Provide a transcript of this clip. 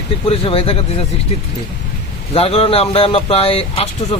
পরিষেবা এই জায়গা দিয়েছে 63, যার কারণে আমরা প্রায় 800।